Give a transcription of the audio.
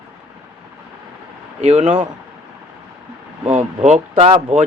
ಇವನು ಭೋಕ್ತಾ.